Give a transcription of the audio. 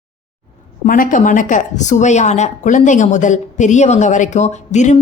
மணக்க மணக்க சுவையான குழந்தைங்க முதல் பெரியவங்க வரைக்கும் விரும்பி.